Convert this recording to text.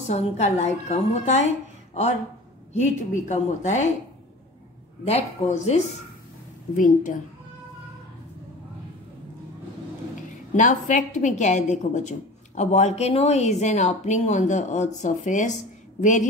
सन का लाइट कम होता है और हीट भी कम होता है, that causes winter. Now fact में क्या है देखो बच्चों, a volcano is an opening on the earth surface.